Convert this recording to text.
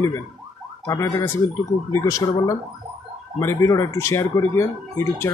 নেবেন। তো আপনাদের কাছে কিন্তু খুব রিকোয়েস্ট করে বললাম, আমার এই ভিডিওটা একটু শেয়ার করে দিন ইউটিউব চ্যানেল।